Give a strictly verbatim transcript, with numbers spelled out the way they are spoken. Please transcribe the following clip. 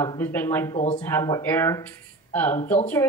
There's been like goals to have more air um, filters.